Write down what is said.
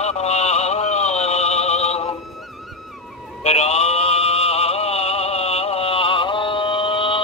Ram.